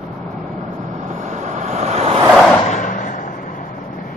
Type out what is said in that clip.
(no speech)